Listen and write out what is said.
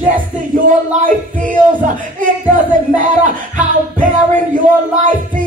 Congested your life feels. It doesn't matter how barren your life feels.